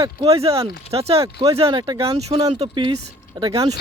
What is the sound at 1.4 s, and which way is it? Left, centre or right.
Speech, right.